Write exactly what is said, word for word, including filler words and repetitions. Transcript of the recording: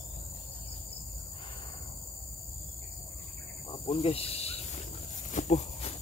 Babon guys. Oh.